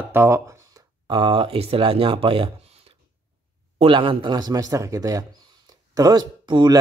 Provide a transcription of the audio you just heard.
Atau istilahnya apa ya, ulangan tengah semester gitu ya. Terus bulan